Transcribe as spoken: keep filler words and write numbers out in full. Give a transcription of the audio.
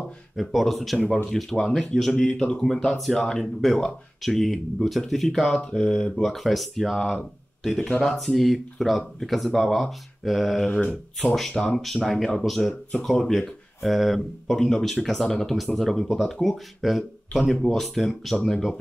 Po rozliczeniu walut wirtualnych, jeżeli ta dokumentacja jakby była, czyli był certyfikat, była kwestia tej deklaracji, która wykazywała coś tam przynajmniej, albo że cokolwiek powinno być wykazane, natomiast na zerowym podatku, to nie było z tym żadnego